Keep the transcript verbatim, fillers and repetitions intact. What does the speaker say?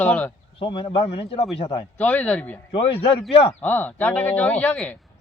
સો મહિના બાર મહિના કેટલા પૈસા થાય? ચોવીસ હજાર રૂપિયા. ચોવીસ હજાર રૂપિયા? હા, ચાર ટકા ચોવીસ છે કે.